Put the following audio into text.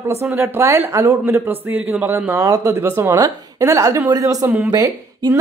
Plus വണ്ണിന്റെ trial allotment പ്രസിദ്ധീകരിക്കുന്നു പറഞ്ഞ നാളത്തെ ദിവസമാണ്. എന്നാൽ അതിനും ഒരു ദിവസം മുമ്പേ ഇന്ന്.